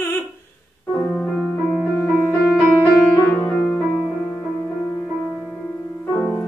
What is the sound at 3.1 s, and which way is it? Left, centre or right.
Music, left.